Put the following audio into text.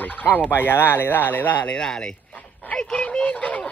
Vamos para allá, dale, dale, dale, dale. ¡Ay, qué lindo!